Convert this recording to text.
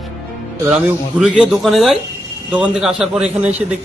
এবার আমি ঘুরে গিয়ে দোকানে যাই, দোকান থেকে আসার পর এখানে এসে।